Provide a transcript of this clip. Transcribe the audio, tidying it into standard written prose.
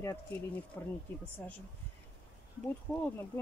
Грядки или не в парники высаживать. Будет холодно, будем.